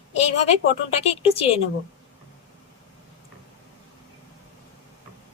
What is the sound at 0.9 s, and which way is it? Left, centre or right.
Speech, centre.